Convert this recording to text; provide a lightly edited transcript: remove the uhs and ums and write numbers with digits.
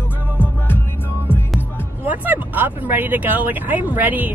Once I'm up and ready to go, like I'm ready.